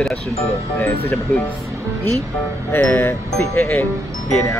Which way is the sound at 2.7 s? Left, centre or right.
Left.